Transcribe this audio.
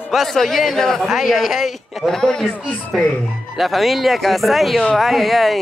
Vaso lleno, ay, ay, ay. Ordóñez Ispe. La familia Casallo, ay, ay, ay.